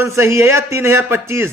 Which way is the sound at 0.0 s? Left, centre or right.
Centre.